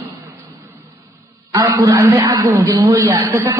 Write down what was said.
Al-Quran teh agung jeung mulia. Teu.